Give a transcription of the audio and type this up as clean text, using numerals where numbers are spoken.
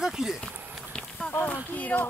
が綺麗。あ、黄色。